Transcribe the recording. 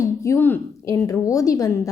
யும் என்று ஓதி வந்தால்.